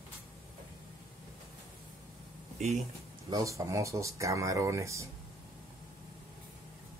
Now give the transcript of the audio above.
Y los famosos camarones.